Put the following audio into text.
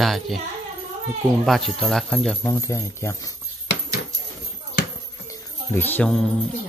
Ta chị cũng ba chỉ tao lại khán giả mong thế này chứ lử xong.